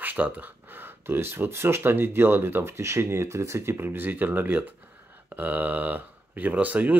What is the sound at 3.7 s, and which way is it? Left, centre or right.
Speech, right.